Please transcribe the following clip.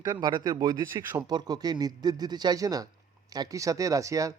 ভারতের বৈদেশিক সম্পর্ককে নির্দেশ দিতে চাইছে না, একই সাথে রাশিয়ার।